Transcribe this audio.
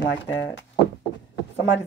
Like that. Somebody's